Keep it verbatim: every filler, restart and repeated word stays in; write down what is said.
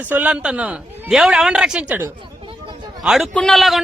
సొల్లంతను. దేవుడు ఎవరిని రక్షించాడు? అడుక్కున్నలాగా.